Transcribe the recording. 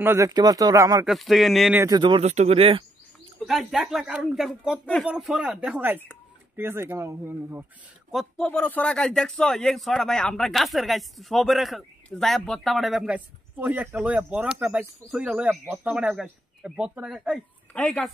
তোমরা দেখতে পাচ্ছ ওরা আমার কাছ থেকে নিয়ে নিয়েছে জবরদস্ত করে। তো গাইস দেখলা, কারণ দেখো কত বড় ছড়া, দেখো গাইস, ঠিক আছে, ক্যামেরা কত বড় ছড়া গাইস দেখছো। এই ছড়া ভাই আমরা গাছের গাইস সবের যায় বত্তা বানাইবাম গাইস, সহি একটা লইয়া বড় একটা ভাই সইরা লইয়া বত্তা বানাইবাম গাইস। বত্তা এই এই গাছ।